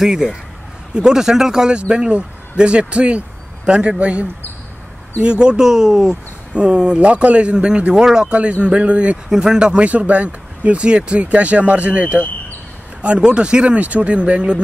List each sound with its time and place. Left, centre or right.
0.0 s a man's voice: centre
6.5 s a man's voice: centre
9.3 s speech: centre